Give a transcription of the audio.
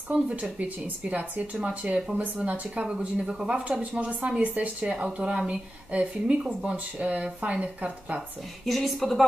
Skąd wy czerpiecie inspiracje? Czy macie pomysły na ciekawe godziny wychowawcze? Być może sami jesteście autorami filmików bądź fajnych kart pracy. Jeżeli spodobało